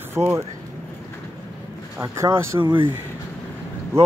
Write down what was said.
Fought. I constantly